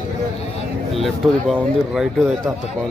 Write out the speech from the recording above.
లెఫ్ట్ది బాగుంది, రైట్ది అయితే అంత బాగుంది.